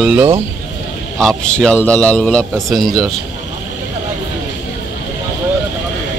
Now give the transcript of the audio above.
Up Sealdah Lalgola passenger.